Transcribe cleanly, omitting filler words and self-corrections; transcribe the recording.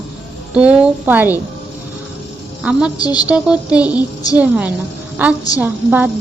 তো পারে। আমার চেষ্টা করতে ইচ্ছে হয় না। আচ্ছা, বাদ।